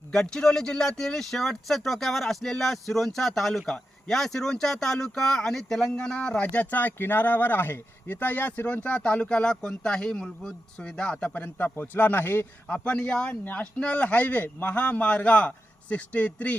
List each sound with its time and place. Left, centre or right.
0.1 s speech: centre
11.3 s a man's voice: left
12.6 s speech: centre
13.4 s a man's voice: left